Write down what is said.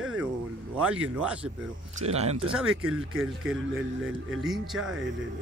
O alguien lo hace, pero sí, la gente. Usted sabe que el hincha, el